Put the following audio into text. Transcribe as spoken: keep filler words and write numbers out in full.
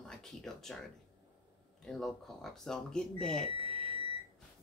My keto journey and low carb. So I'm getting back.